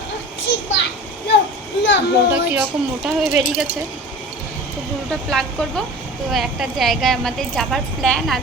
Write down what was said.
ভুরুটা কীরকম মোটা হয়ে বেরিয়ে গেছে। তো ভুরুটা প্লাগ করব। তো একটা জায়গায় আমাদের যাবার প্ল্যান।